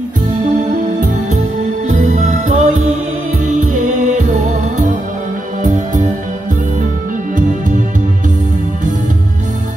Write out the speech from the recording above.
甜，故意的恋。